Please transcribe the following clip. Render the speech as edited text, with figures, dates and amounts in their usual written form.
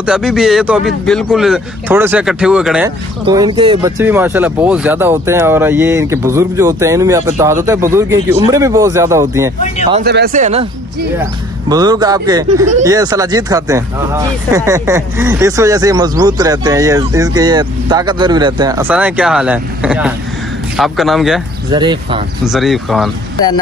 अभी भी ये तो अभी बिल्कुल थोड़े से इकट्ठे हुए खड़े हैं। तो इनके बच्चे भी माशाल्लाह बहुत ज़्यादा होते हैं और ये इनके बुजुर्ग जो होते हैं इनमें यहाँ पे तादाद होता है, बुजुर्ग इनकी उम्रें भी बहुत ज़्यादा होती हैं। खान साहब ऐसे है ना बुजुर्ग आपके, ये सलाजीत खाते हैं इस वजह से ये मजबूत रहते हैं, ये इसके ये ताकतवर भी रहते हैं। असला क्या हाल है? आपका नाम क्या है? ज़रीफ खान। ज़रीफ खान।